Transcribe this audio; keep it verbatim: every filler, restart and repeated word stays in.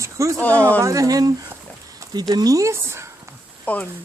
Ich grüße dann mal weiterhin die Denise. Und